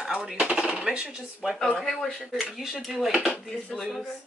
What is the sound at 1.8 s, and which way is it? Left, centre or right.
Speech, centre.